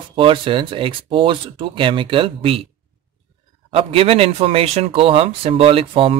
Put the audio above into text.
Persons exposed to chemical B. अब given information को हम symbolic form.